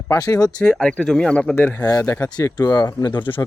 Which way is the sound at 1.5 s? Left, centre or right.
Left.